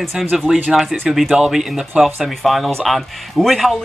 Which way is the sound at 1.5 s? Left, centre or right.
Centre.